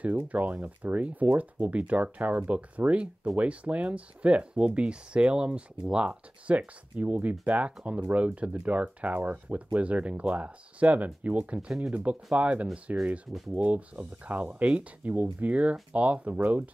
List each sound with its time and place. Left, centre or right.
0.3 s speech: right